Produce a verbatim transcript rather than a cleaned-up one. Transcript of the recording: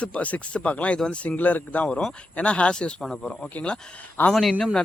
Sixth பார்க்கலாம். இது வந்து சிங்குலருக்கு தான் வரும், ஏன்னா ஹேஸ் யூஸ் பண்ண போகிறோம், ஓகேங்களா? அவன் இன்னும்.